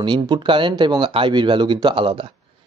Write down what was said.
Input current এবং আইবির value কিন্তু আলাদা।